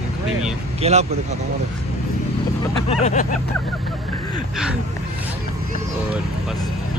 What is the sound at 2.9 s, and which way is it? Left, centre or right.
Vehicle, left.